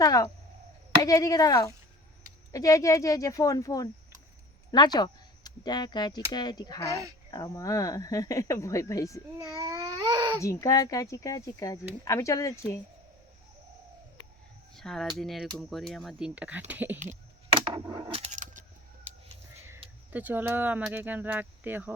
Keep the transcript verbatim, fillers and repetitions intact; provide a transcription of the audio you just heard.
তাকাও, এই যে এদিকে তাকাও, এই যে এই যে এই যে এই যে ফোন ফোন, নাচো। টাকা টিকা টিকা হায় আমা ভয় পাইছি। জিঙ্কা কাচি কাচি কাজি। আমি চলে যাচ্ছি। সারাদিন এরকম করে আমার দিনটা কাটে। তো চলো, আমাকে এখানে রাখতে।